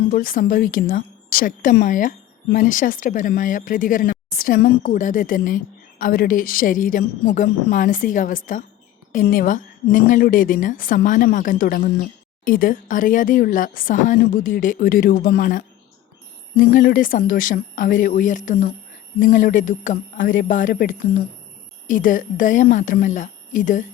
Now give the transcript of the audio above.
സംഭവിക്കുന്ന ശക്തമായ മനഃശാസ്ത്രപരമായ പ്രതികരണം. ശ്രമം കൂടാതെ തന്നെ അവരുടെ ശരീരം, മുഖം, മാനസികാവസ്ഥ എന്നിവ നിങ്ങളുടേതിന് സമാനമാകാൻ തുടങ്ങുന്നു. ഇത് അറിയാതെയുള്ള സഹാനുഭൂതിയുടെ ഒരു രൂപമാണ്. നിങ്ങളുടെ സന്തോഷം അവരെ ഉയർത്തുന്നു, നിങ്ങളുടെ ദുഃഖം അവരെ ഭാരപ്പെടുത്തുന്നു. ഇത് ദയ മാത്രമല്ല, ഇത്.